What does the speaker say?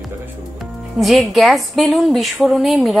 যে gas balloon বিস্ফোরণে মীরা।